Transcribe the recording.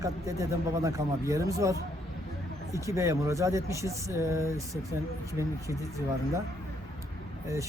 Fakat dededen babadan kalma bir yerimiz var. 2B'ye müracaat etmişiz 80 2002 civarında.